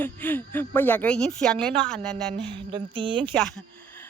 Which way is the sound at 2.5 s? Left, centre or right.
Centre.